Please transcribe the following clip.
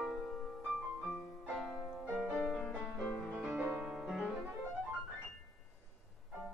(no speech)